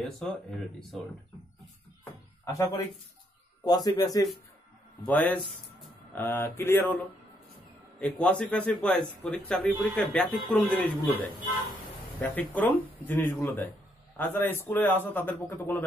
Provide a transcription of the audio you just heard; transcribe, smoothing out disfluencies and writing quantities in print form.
SOLD, sold. আশা করি quasi passive voice clear হলো। এই quasi passive voice চাকরি পরীক্ষায় ব্যতিক্রম জিনিসগুলো দেয়, ব্যতিক্রম জিনিসগুলো দেয়। আর যারা স্কুলে আসো তাদের পক্ষে তো কোনো।